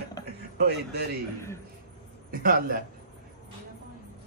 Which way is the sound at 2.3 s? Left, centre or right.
Right.